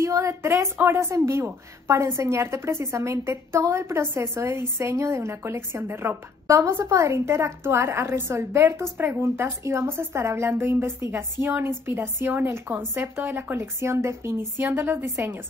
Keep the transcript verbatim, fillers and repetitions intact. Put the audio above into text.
De tres horas en vivo para enseñarte precisamente todo el proceso de diseño de una colección de ropa. Vamos a poder interactuar, a resolver tus preguntas y vamos a estar hablando de investigación, inspiración, el concepto de la colección, definición de los diseños.